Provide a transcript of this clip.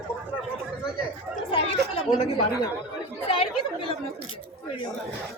স্যারকে তো পেলাম না। ও নাকি বাড়ি যাবে। স্যারকে তো পেলাম না খুঁজে।